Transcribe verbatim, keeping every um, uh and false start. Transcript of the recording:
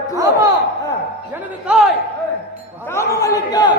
ஆமா, எனது தாய் காமவல்லிக்கு.